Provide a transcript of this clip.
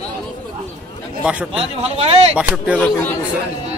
62,000 পর্যন্ত বলছে।